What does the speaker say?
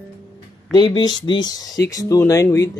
Davis D629 with